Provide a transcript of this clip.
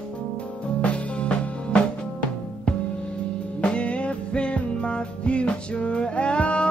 If in my future.